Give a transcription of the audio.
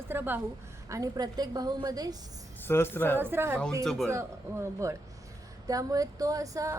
सहस्त्र बाहू आणि प्रत्येक बाहूमध्ये सहस्र सहस्र बाहूंचं बळ. हत्तींचं बळ. त्यामुळे तो असा.